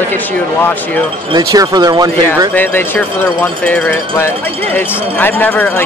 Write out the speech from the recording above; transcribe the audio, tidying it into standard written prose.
Look at you and watch you. And they cheer for their one favorite? They cheer for their one favorite, but I've never, like,